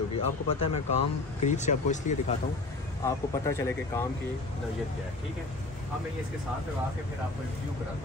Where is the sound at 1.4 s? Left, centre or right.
Left.